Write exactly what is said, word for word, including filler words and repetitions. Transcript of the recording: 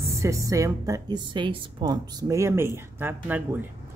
Sessenta e seis pontos, meia meia, tá? Na agulha.